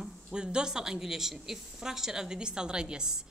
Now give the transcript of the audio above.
With dorsal angulation, if fracture of the distal radius.